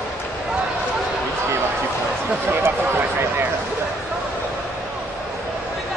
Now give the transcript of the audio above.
You just gave up 2 points. You gave up 2 points right there.